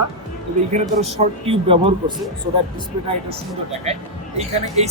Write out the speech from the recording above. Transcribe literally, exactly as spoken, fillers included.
তবে এখানে তারা শর্ট টিউব ব্যবহার করছে, সো that ডিসপ্লেটা এটা সুন্দর দেখায়। এইখানে এই।